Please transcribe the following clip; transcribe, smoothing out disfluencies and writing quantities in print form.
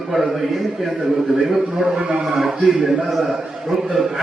ಏನಕ್ಕೆ ಅಂತ ಗೊತ್ತಿಲ್ಲ. ಇವತ್ತು ನೋಡಿದ್ರೆ ನಮ್ಮ ಅಜ್ಜಿ ಇಲ್ಲಿ ಎಲ್ಲರ ರೂಪದಲ್ಲಿ.